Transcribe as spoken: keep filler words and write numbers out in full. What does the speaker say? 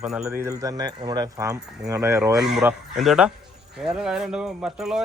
അപ്പം നല്ല രീതിയിൽ തന്നെ നമ്മുടെ ഫാം, നിങ്ങളുടെ റോയൽ മുറ എന്തുവേട്ടാ? വേറെ കാര്യമുണ്ട്, മറ്റുള്ളവർ.